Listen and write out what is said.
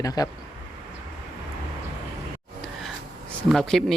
นะครับ สำหรับคลิปนี้